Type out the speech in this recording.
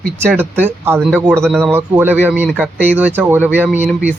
പിച്ചെടുത്ത് അതിന്റെ കൂടെ തന്നെ നമ്മൾ ഓലവിയ മീൻ കട്ട് ചെയ്ത് വെച്ച ഓലവിയ മീനും പീസ്.